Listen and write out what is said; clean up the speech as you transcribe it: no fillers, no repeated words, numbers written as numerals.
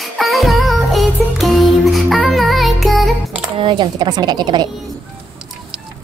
I know it's a game. I'm not gonna. So, jom kita pasang dekat kereta balik.